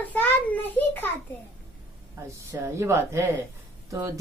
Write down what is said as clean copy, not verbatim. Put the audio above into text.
प्रसाद नहीं खाते। अच्छा, ये बात है। तो।